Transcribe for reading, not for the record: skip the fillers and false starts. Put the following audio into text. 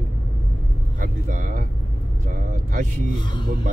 갑니다. 자, 다시 한번.